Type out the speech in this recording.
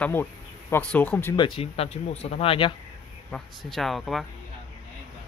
81 hoặc số 0979 891 682 nhé. Vâng, xin chào các bác.